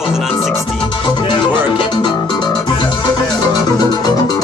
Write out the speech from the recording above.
2016. Working.